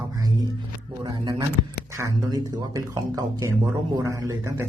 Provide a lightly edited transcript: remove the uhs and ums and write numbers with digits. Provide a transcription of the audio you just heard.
ไหโบราณดังนั้น ฐานตรงนี้ถือว่าเป็นของเก่าแก่โบราณเลยตั้งแต่